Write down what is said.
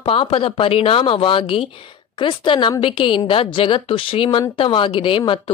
ಪಾಪದ ಪರಿಣಾಮವಾಗಿ ಕ್ರಿಸ್ತ ನಂಬಿಕೆಯಿಂದ ಜಗತ್ತು ಶ್ರೀಮಂತವಾಗಿದೆ ಮತ್ತು.